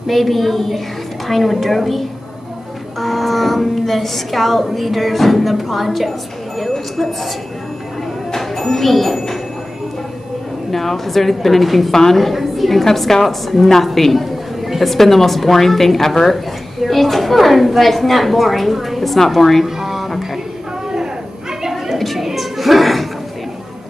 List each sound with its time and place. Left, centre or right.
0.0 s a woman's voice: centre
8.4 s speech: centre
10.7 s a woman's voice: centre
11.9 s a woman's voice: centre
12.2 s a woman's voice: centre
19.6 s a sound: centre
21.9 s a sound: centre